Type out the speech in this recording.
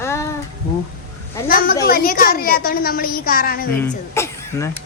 നമുക്ക് വലിയ കാറില്ലാത്തോണ്ട് നമ്മൾ ഈ കാറാണ് മേടിച്ചത്. പിന്നെ.